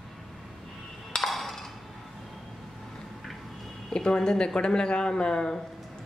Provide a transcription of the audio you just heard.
இப்போ வந்து இந்த குடமிளகா.